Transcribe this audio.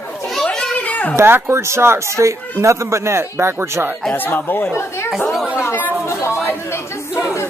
What do we do? Backward shot, straight, nothing but net. Backward shot. That's my boy.